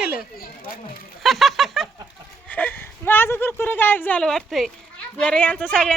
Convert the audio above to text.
माझं कुरकुर गायब झालं वाटतंय. जर यांचं सगळ्या.